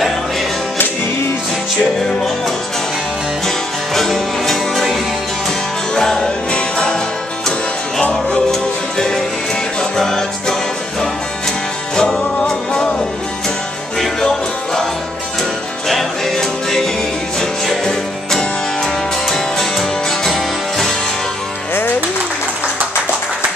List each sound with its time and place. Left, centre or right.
3.4 s music: centre
5.9 s music: centre
8.0 s music: left
8.9 s music: centre
11.9 s music: centre
14.2 s music: centre
15.9 s music: centre